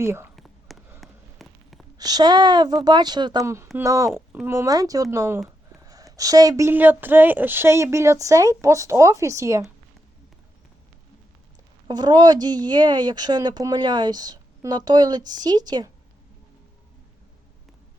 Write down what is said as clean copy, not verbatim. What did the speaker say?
Біг. Ще ви бачили там на моменті одному. Ще є біля цей post office є. Вроді є, якщо я не помиляюсь, на Toilet City.